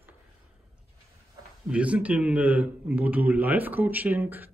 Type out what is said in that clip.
Wir sind im Modul Life Coaching.